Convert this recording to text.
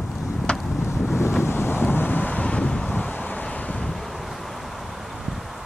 (no speech)